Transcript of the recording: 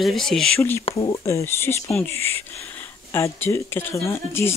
Vous avez ces jolis pots suspendus à 2,99.